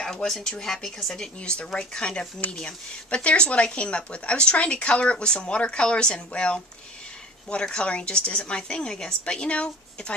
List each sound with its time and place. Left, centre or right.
0.0 s speech: centre